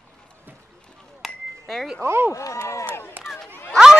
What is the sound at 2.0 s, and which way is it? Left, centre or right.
Speech, right.